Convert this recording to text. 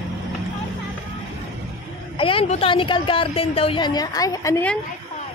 Ayan, botanical garden daw yan. Ay, ano yan?